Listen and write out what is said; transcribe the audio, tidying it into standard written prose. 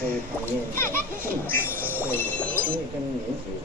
这一方面的技能，对，因为跟年纪。